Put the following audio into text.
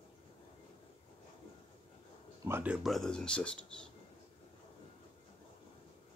My dear brothers and sisters.